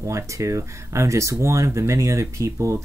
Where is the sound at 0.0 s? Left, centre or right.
Right.